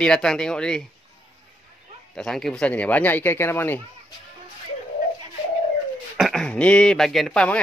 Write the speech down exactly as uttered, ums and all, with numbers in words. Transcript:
Datang tengok tadi. Tak sangka besarnya ni. Banyak ikan-ikan abang ni. Ni bahagian depan bang.